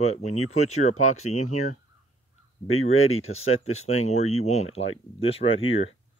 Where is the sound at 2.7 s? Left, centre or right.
Left.